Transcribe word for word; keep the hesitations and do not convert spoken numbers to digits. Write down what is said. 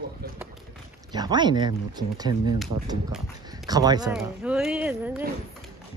やばいね、もうその天然さっていうか可愛さが。やばい。そういう全然。